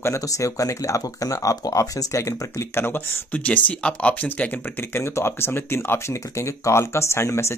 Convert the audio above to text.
करना है। तो सेव करने के लिए आपको करना, आपको ऑप्शंस के आइकन पर क्लिक करना होगा। तो जैसे ही आप ऑप्शंस के आइकन पर क्लिक करेंगे तो आपके सामने तीन ऑप्शन निकल के आएंगे, कॉल का, सेंड मैसेज।